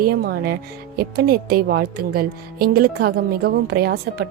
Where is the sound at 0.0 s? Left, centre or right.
Right.